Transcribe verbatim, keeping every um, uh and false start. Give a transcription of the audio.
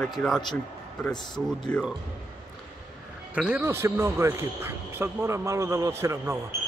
Neki način presudio. Trenirao si mnogo ekipa. Sad moram malo da lociram novo.